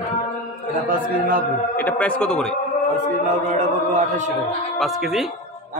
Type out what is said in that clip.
এটা 5 কেজি মাগুর। এটা প্রাইস কত করে? 5 কেজি মাগুর এটা পড়বো 2800 টাকা। 5 কেজি।